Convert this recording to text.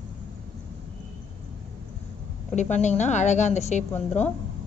இப்படி பண்ணிங்கன்னா அழகாக அந்த ஷேப் வந்துடும்.